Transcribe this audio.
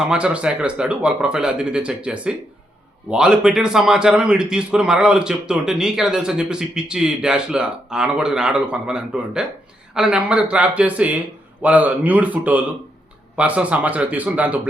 సమాచారం సేకరిస్తాడు. వాళ్ళ ప్రొఫైల్ అది ఇది చెక్ చేసి వాళ్ళు పెట్టిన సమాచారమే వీడు తీసుకుని మరలా వాళ్ళకి చెప్తూ ఉంటే నీకెలా తెలుసు అని చెప్పేసి ఈ పిచ్చి డాష్లు అనకూడదు ఆడలు కొంతమంది అంటూ ఉంటే అలా నెమ్మదిగా ట్రాప్ చేసి వాళ్ళ న్యూడ్ ఫోటోలు, పర్సనల్ సమాచారం తీసుకుని దాంతో.